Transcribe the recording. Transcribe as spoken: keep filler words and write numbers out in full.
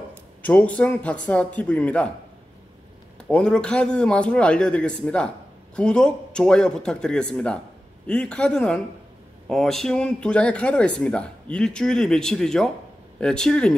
조옥성 박사티비입니다. 오늘은 카드 마술을 알려드리겠습니다. 구독, 좋아요 부탁드리겠습니다. 이 카드는 어, 쉬운 두 장의 카드가 있습니다. 일주일이 며칠이죠? 예, 칠 일입니다.